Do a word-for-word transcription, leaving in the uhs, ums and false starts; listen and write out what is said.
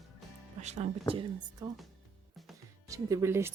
Başlangıç yerimiz de o. Şimdi birleştirdim.